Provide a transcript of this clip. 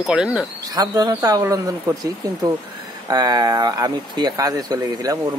করেন না? সাবধানতা অবলম্বন করছি, কিন্তু আমি থুয়ে কাজে চলে গেছিলাম। ওর।